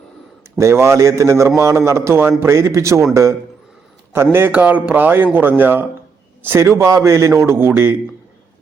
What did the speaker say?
ദേവാലയത്തിന്റെ നിർമ്മാണം നടത്തുവാൻ പ്രേരിപ്പിച്ചുകൊണ്ട് തന്നേക്കാൾ പ്രായം കുറഞ്ഞ സെരുബാബേലിനോടുകൂടി.